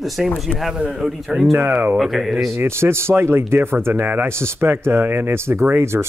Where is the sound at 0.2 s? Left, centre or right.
Centre.